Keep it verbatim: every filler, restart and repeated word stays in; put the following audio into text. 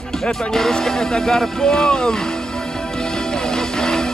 Это не ручка, это гарпун.